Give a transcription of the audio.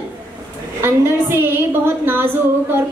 अंदर से बहुत नाजुक और।